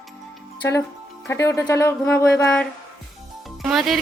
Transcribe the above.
চলো খাটে ওঠো, চলো ঘুমাবো এবার। তোমাদের।